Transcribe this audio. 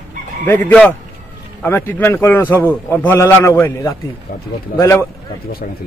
Bag ଦିଅ, ଆମେ treatment କଲୁନ ସବୁ, ଭଲ୍ ହେଲାନ ବୋଇଲେ ରାତି। ବେଲେ।